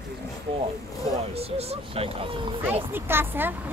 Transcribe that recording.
Vor ist es. Also Ah, ist die Kasse?